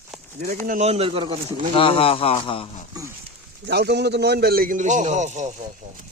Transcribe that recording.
যেটা কিনা নয়ন বের করার কথা ছিল নাকি? হ্যাঁ হ্যাঁ হ্যাঁ হ্যাঁ হ্যাঁ। জাল তো মূলত নয়ন বের লাগে কিন্তু বেশি না।